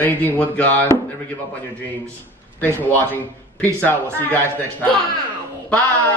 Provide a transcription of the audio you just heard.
Anything with God. Never give up on your dreams. Thanks for watching. Peace out. We'll see you guys next time. Bye.